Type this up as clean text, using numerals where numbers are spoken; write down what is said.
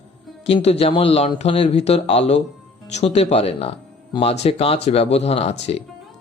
কিন্তু যেমন লণ্ঠনের ভিতর আলো ছুঁতে পারে না, মাঝে কাঁচ ব্যবধান আছে।